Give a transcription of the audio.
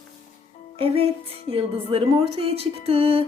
Evet, yıldızlarım ortaya çıktı.